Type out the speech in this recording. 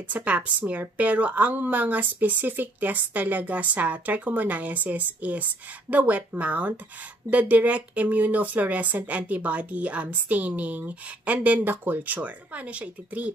Sa pap smear. Pero ang mga specific test talaga sa trichomoniasis is the wet mount, the direct immunofluorescent antibody staining, and then the culture. So, paano siya ititreat?